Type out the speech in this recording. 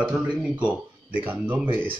Patrón rítmico de candombe es